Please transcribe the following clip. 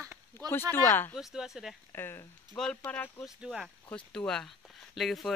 कुसदुवा। कुसदुवासो दे। गवालपारा कुसदुवा। कुसदुवा लोगोफोर।